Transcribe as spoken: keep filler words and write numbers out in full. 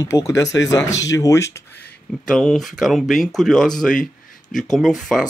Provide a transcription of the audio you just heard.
Um pouco dessas artes de rosto, então ficaram bem curiosos aí de como eu faço.